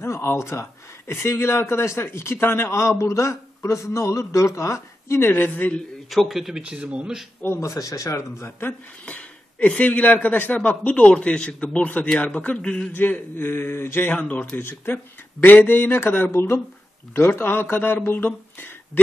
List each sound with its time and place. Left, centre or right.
0.0 s speech: left
5.3 s speech: left
6.0 s a man's voice: centre
6.6 s speech: centre
7.6 s speech: left
8.4 s speech: left
9.0 s a sound: left
9.7 s a man's voice: left
12.9 s speech: left
14.1 s a man's voice: left
14.6 s speech: left